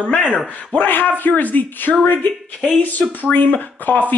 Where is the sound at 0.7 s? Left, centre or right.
Left.